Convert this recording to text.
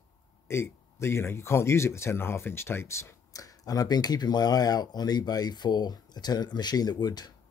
You know, you can't use it with 10.5 inch tapes. And I've been keeping my eye out on eBay for a machine that would